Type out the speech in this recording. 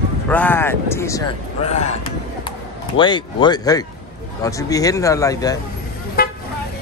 Ride, t-shirt, ride. Wait, wait, hey. Don't you be hitting her like that.